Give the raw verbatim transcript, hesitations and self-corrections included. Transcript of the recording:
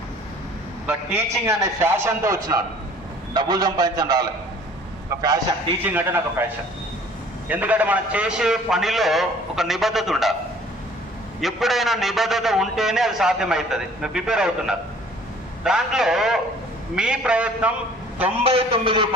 ఒక టీచింగ్ అనే ఫ్యాషన్తో వచ్చినాడు, డబ్బులు సంపాదించని రాలే. ఒక ఫ్యాషన్, టీచింగ్ అంటే నాకు ఫ్యాషన్. ఎందుకంటే మనం చేసే పనిలో ఒక నిబద్ధత ఉండాలి. ఎప్పుడైనా నిబద్ధత ఉంటేనే అది సాధ్యమవుతుంది. మీరు ప్రిపేర్ అవుతున్నారు, దాంట్లో మీ ప్రయత్నం తొంభై తొమ్మిది.